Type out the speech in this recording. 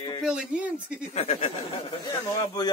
Купили німці. Ні, ну або я.